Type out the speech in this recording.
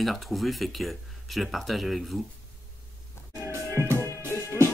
De retrouver, fait que je le partage avec vous.